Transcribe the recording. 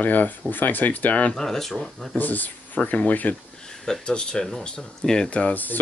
Well, thanks heaps, Darren. No, that's all right. No problem. This is freaking wicked. That does turn nice, doesn't it? Yeah, it does.